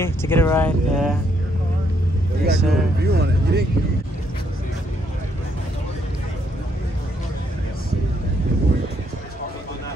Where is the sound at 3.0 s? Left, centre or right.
Right.